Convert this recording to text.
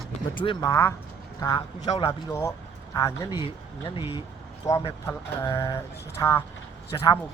မဒရစ်မှာဒါအခုရောက်လာပြီးတော့ဒါညနေသွားမဲ့ရထားမဟုတ်။